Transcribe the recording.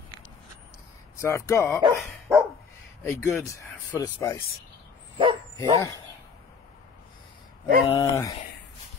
So I've got a good foot of space here.